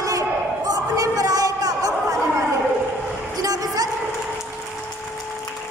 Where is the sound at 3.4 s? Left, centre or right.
Right.